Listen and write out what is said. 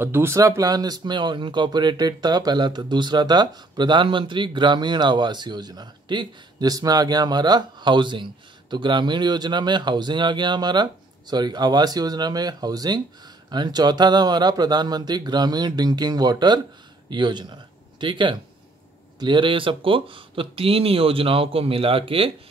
और दूसरा प्लान इसमें इनकॉर्पोरेटेड था, पहला था, दूसरा था प्रधानमंत्री ग्रामीण आवास योजना, ठीक, जिसमें आ गया हमारा हाउसिंग। तो ग्रामीण योजना में हाउसिंग आ गया हमारा, सॉरी आवास योजना में हाउसिंग। एंड चौथा था हमारा प्रधानमंत्री ग्रामीण ड्रिंकिंग वाटर योजना, ठीक है, क्लियर है ये सबको। तो तीन योजनाओं को मिला के